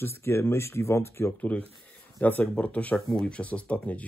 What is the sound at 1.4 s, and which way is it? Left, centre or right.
Speech, left.